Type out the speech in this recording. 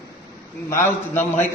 ನಾವು ನಮ್ಮ ಹೈ.